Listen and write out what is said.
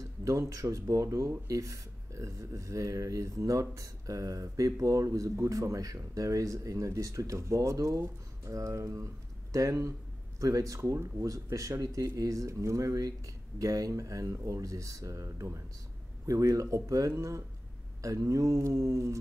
Don't choose Bordeaux if there is not people with a good formation. There is in the district of Bordeaux 10 private schools whose specialty is numeric, game and all these domains. We will open a new